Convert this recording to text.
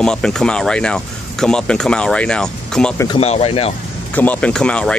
Come up and come out right now. Come up and come out right now. Come up and come out right now. Come up and come out right.